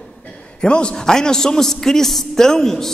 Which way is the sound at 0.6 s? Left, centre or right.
Centre.